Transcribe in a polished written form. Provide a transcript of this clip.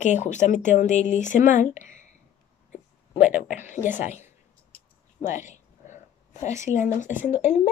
Que justamente donde le hice mal. Bueno, ya saben. Vale. Así le andamos haciendo el.